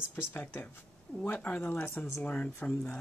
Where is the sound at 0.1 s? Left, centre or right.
Left.